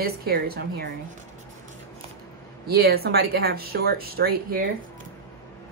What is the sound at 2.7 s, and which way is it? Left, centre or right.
Speech, right.